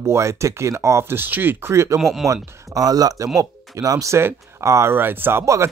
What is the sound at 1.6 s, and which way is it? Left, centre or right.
Speech, right.